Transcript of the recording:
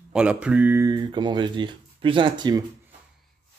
Voilà, plus, comment vais-je dire, plus intime.